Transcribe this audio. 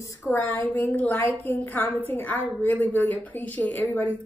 Subscribing, liking, commenting. I really, really appreciate everybody's